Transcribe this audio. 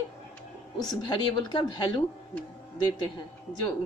उस वेरिएबल का वैल्यू देते हैं जो।